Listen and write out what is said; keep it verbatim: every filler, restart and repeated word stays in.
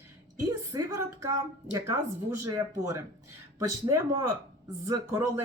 І сиворотка, яка звужує пори. Почнемо з королеви.